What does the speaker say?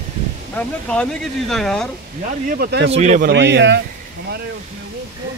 मैं हमने खाने की चीज़ है यार। यार ये बताएं, तस्वीरें बनवाई हैं। हमारे उसमें वो।